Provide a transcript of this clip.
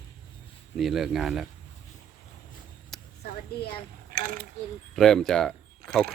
นี่เลิกงานแล้ว สวัสดีตอนเย็น เริ่มจะเข้า